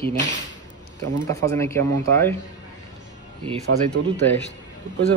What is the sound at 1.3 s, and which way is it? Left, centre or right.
A man's voice, centre.